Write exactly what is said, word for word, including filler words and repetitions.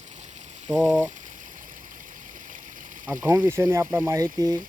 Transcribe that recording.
તો આ ઘઉં વિશેની આપણે માહિતી.